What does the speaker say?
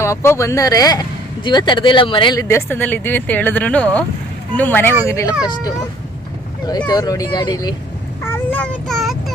ಅಪ್ಪ ಬಂದವ್ರೆ, ಜೀವ ತರದಿಲ್ಲ. ಮನೇಲಿ ದೇವಸ್ಥಾನದಲ್ಲಿ ಇದ್ದೀವಿ ಅಂತ ಹೇಳಿದ್ರು ಇನ್ನೂ ಮನೆಗೆ ಹೋಗಿರ್ಲಿಲ್ಲ. ಫಸ್ಟು ಹೋಯ್ತವ್ರು ನೋಡಿ ಗಾಡೀಲಿ.